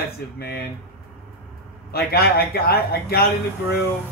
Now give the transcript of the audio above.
Impressive, man. Like, I got in the groove.